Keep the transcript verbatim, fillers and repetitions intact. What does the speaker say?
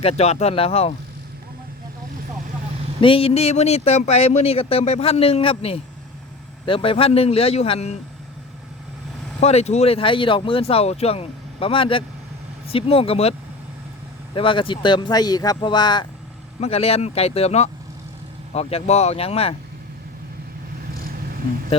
กระจอดท่อนแล้วเฮา นี่อินดี้มื้อนี้เติมไปมื้อนี้ก็เติมไปพันหนึ่งครับนี่ เติมไปพันหนึ่งเหลืออยู่หัน พ่อได้ทูได้ไถยีดอกมื้อเช้าช่วงประมาณจัก สิบโมงก็หมด แต่ว่าก็สิเติมใส่อีกครับ เพราะว่า มันก็แล่นไก่เติมเนาะ ออกจากบ่อออกหยังมา อืมเติม